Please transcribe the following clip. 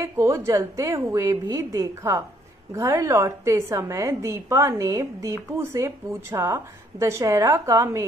को जलते हुए भी देखा। घर लौटते समय दीपा ने दीपू से पूछा, दशहरा का।